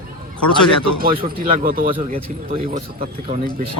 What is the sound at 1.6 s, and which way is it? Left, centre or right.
Speech, right.